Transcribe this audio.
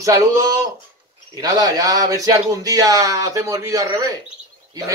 Saludo y nada, ya a ver si algún día hacemos el vídeo al revés. Y me